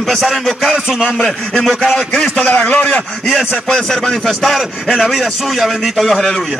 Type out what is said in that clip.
Empezar a invocar su nombre, invocar al Cristo de la gloria, y Él se puede hacer manifestar en la vida suya, bendito Dios, aleluya.